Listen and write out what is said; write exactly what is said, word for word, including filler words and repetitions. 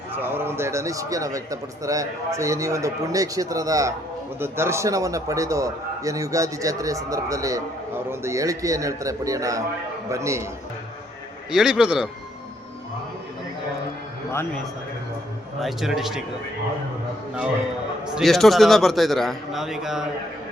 So ಅವರ ಒಂದು ಎರಡು ಅನಿಸಿಕೆಯನ್ನು ವ್ಯಕ್ತಪಡಿಸ್ತಾರೆ. ಸೊ ಏನು ಈ ಒಂದು ಪುಣ್ಯಕ್ಷೇತ್ರದ ಒಂದು ದರ್ಶನವನ್ನು ಪಡೆದು ಏನು ಯುಗಾದಿ ಜಾತ್ರೆಯ ಸಂದರ್ಭದಲ್ಲಿ ಅವರ ಒಂದು ಹೇಳಿಕೆಯನ್ನು ಹೇಳ್ತಾರೆ, ಪಡೆಯೋಣ ಬನ್ನಿ. ಹೇಳಿ brother. Manvi sir, Raichur district. ನಾವು ಎಷ್ಟು ವರ್ಷದಿಂದ ಬರ್ತಾ ಇದ್ದೀರಾ? ನಾವೀಗ.